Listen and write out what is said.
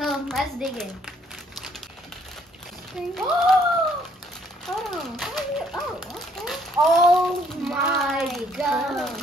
So let's dig in. Oh, hold on. Oh, okay. Oh my god.